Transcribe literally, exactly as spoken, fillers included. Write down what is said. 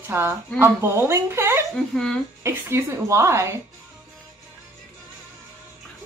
A bowling pin? Mm-hmm. Excuse me, why?